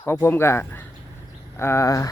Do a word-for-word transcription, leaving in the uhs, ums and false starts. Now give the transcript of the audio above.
ของผมก็ อ่า